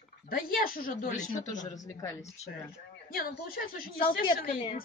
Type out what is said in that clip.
Да ешь уже, Доля. Видишь, мы тоже развлекались вчера. Не, ну получается очень естественный.